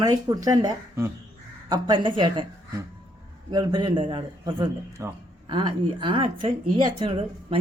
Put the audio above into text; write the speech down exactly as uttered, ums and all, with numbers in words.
നമ്മളെ ഈ കുട്ടന്റെ ഉം. അപ്പന്റെ ചേട്ടൻ ഗൾഫിലുണ്ട്, ഒരാൾ പുറത്തുണ്ട്. ആ. ആ ഈ- ആ അച്ഛൻ ഈ അച്ഛനോട്.